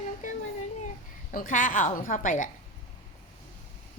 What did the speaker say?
น้องข้าวมาแล้วเนี่ยน้องข้าวเอาของข้าวไปละ